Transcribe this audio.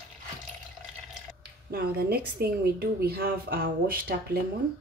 Now the next thing we do, we have our washed up lemon.